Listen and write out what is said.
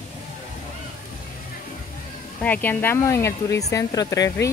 Pues aquí andamos en el Turicentro Tres Ríos.